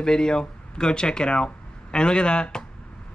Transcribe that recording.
Video, go check it out. And look at that.